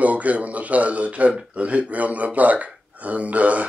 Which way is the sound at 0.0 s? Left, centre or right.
Right.